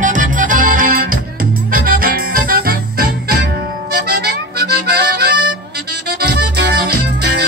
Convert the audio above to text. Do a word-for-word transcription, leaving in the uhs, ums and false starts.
(no speech)